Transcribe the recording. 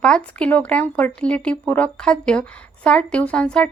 5 kilogram fertility पूरक खाद्य 60 दिवसांसाठी.